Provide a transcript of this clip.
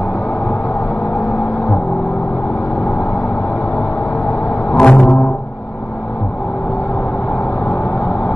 (no speech)